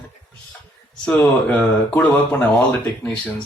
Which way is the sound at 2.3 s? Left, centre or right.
Left.